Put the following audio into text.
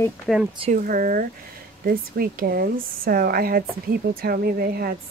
Take them to her this weekend. So I had some people tell me they had